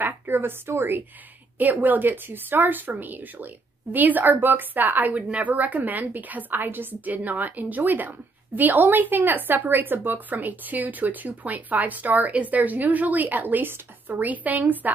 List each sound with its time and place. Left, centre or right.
0.0 s a woman's voice: right
1.6 s a woman's voice: right